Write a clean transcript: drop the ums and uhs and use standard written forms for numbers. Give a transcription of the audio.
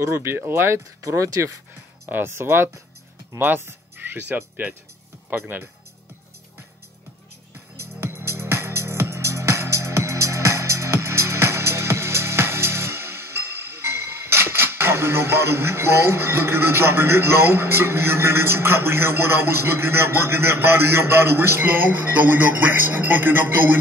Ruby Light против SWAT MAS 65. Погнали. Popping no bottle, we roll. Look at her dropping it low. Took me a minute to comprehend what I was looking at. Working that body, I'm about to explode. Throwing up racks, fuck it, I'm throwing.